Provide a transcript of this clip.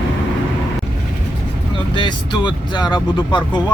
Ну, десь тут зараз буду паркувати.